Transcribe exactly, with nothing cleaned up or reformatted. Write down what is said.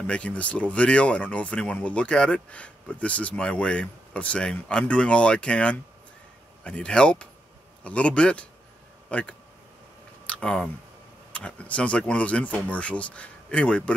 I'm making this little video. I don't know if anyone will look at it, but this is my way of saying I'm doing all I can. I need help a little bit. Like, um, it sounds like one of those infomercials. Anyway, but